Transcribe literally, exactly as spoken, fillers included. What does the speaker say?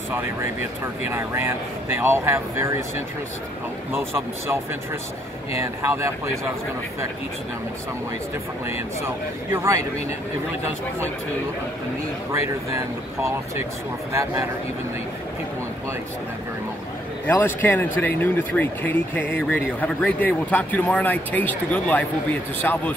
Saudi Arabia, Turkey, and Iran. They all have various interests, most of them self-interests, and how that plays out is gonna affect each of them in some ways differently. And so you're right. I mean, it, it really does point to a, a need greater than the politics, or for that matter, even the people in place at that very moment. Ellis Cannon today, noon to three, K D K A Radio. Have a great day. We'll talk to you tomorrow night. Taste the Good Life. We'll be at DeSalvo's.